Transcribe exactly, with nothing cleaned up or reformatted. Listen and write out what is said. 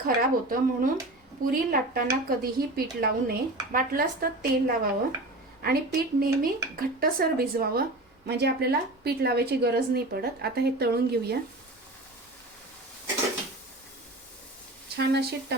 खराब होतं, म्हणून पुरी लाटताना कधीही पीठ लावू नये. वाटल्यास तर तेल लावावं आणि पीठ नेहमी घट्टसर भिजवावं, म्हणजे आपल्याला पीठ लावायची गरज नाही पडत. आता हे तळून घेऊया. छान अशी.